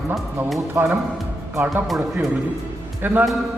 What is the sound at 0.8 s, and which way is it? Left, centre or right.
Speech, right.